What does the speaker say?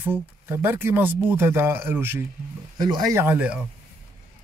طيب بركي مزبوط هذا له شيء، له أي علاقة.